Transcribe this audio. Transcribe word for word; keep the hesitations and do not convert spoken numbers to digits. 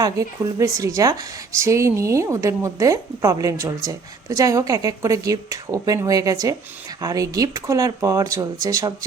আগে খুলবে সৃজা, সেই নিয়ে ওদের মধ্যে প্রবলেম চলছে। তো যাই হোক, এক এক করে গিফট ওপেন হয়ে গেছে। আর এই গিফট খোলার পর চলছে সবচেয়ে।